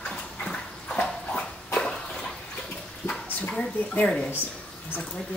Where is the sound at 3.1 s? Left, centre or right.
Left.